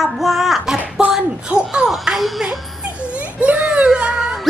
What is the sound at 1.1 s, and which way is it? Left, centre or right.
Speech, centre.